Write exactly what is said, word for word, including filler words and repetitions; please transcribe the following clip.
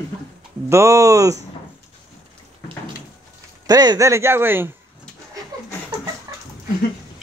Dos. Tres, dele ya, güey.